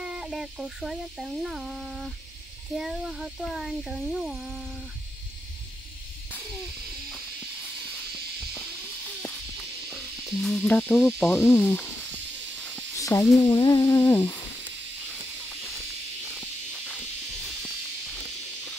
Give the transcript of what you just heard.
Để cô số cho bé nó thì họ tuần cho nhau. Đó tú bỏ sai nhu đó.